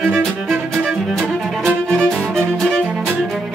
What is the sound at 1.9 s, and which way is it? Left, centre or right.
Music, centre.